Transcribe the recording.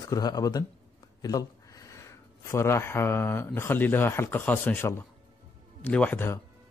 أذكرها أبدا، فراح نخلي لها حلقة خاصة إن شاء الله لوحدها.